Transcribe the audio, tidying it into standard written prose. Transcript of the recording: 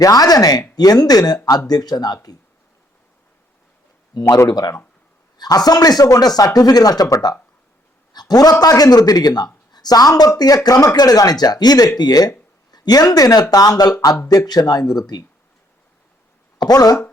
രാജനെ എന്തിന് അധ്യക്ഷനാക്കി? മറുപടി പറയണം. അസംബ്ലീസ് കൊണ്ട് സർട്ടിഫിക്കറ്റ് നഷ്ടപ്പെട്ട, പുറത്താക്കി നിർത്തിയിരിക്കുന്ന, സാമ്പത്തിക ക്രമക്കേട് കാണിച്ച ഈ വ്യക്തിയെ എന്തിന് താങ്കൾ അധ്യക്ഷനായി നിർത്തി? അപ്പോൾ